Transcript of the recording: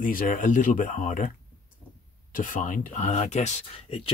These are a little bit harder to find, and I guess it